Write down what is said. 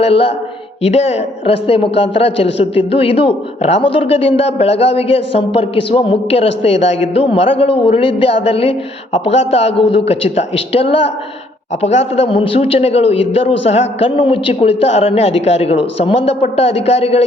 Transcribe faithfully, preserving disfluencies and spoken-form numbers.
ಎಲ್ಲ ಇದೇ ರಸ್ತೆ ಮುಖಾಂತರ ಚಲಿಸುತ್ತಿದ್ದು, ಇದು ರಾಮದುರ್ಗದಿಂದ ಬೆಳಗಾವಿಗೆ ಸಂಪರ್ಕಿಸುವ ಮುಖ್ಯ ರಸ್ತೆ ಇದಾಗಿದ್ದು, ಮರಗಳು ಉರುಳಿದ್ದೇ ಆದಲ್ಲಿ ಅಪಘಾತ ಆಗುವುದು ಖಚಿತ. ಇಷ್ಟೆಲ್ಲ ಅಪಘಾತದ ಮುನ್ಸೂಚನೆಗಳು ಇದ್ದರೂ ಸಹ ಕಣ್ಣು ಮುಚ್ಚಿ ಕುಳಿತ ಅರಣ್ಯ ಅಧಿಕಾರಿಗಳು. ಸಂಬಂಧಪಟ್ಟ ಅಧಿಕಾರಿಗಳಿಗೆ.